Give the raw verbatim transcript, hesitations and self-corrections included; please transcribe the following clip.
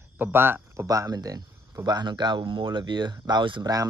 ពិបាកពិបាកមែនទែនពិបាកក្នុងការប្រមូលឲ្យវាដោយសម្រាម។